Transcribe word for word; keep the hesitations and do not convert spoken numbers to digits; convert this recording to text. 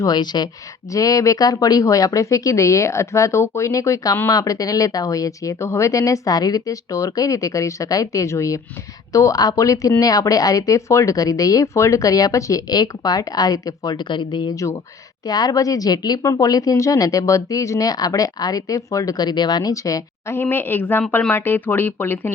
હોય છે, જે બેકાર પડી હોય આપણે ફેંકી દઈએ અથવા તો કોઈને કોઈ કામમાં આપણે તેને લેતા હોઈએ છીએ. તો હવે તેને સારી રીતે સ્ટોર કઈ રીતે કરી શકાય તે જોઈએ. તો આ પોલિથીનને આપણે આ રીતે ફોલ્ડ કરી દઈએ. ફોલ્ડ કર્યા પછી એક પાર્ટ આ રીતે ફોલ્ડ કરી દઈએ, જુઓ. ત્યાર પછી જેટલી પણ પોલિથીન છે ને તે બધી જને આપણે આ રીતે ફોલ્ડ કરી દેવાની છે. અહીં મેં એક્ઝામ્પલ માટે થોડી પોલિથીન.